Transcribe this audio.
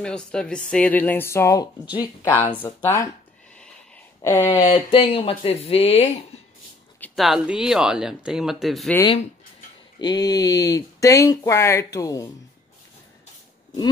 Meus travesseiros e lençol de casa, tá? Tem uma TV que tá ali, olha, tem uma TV e tem quarto.